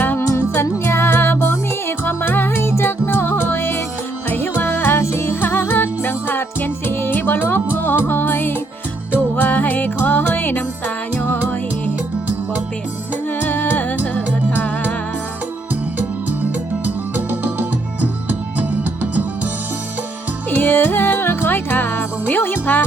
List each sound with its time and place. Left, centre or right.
0.2 s music: left
13.5 s music: left
16.8 s music: right
20.5 s music: left